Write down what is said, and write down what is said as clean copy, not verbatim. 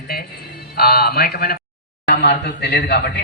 అంటే ఆ అమాయకమైన మారుతుందో తెలియదు కాబట్టి.